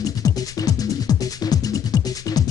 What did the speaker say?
(no speech)